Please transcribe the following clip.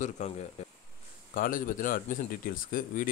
இருக்காங்க. காலேஜ் பார்த்தீங்கன்னா admission டீட்டெயில்ஸ்க்கு video.